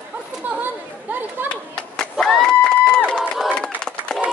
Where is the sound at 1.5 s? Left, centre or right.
Centre.